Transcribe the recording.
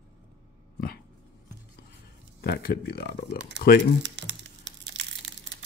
No. That could be the auto, though. Clayton.